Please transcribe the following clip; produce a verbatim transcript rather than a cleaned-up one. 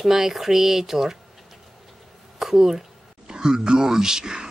My creator. Cool. Hey guys.